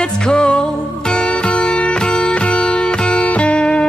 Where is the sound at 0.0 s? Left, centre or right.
Centre.